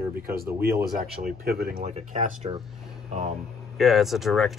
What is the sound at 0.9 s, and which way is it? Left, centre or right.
Speech, right.